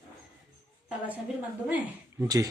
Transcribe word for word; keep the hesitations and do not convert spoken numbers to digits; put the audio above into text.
তালা চাবির মাধ্যমে। জি।